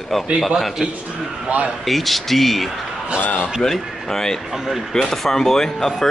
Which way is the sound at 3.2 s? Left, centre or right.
Left.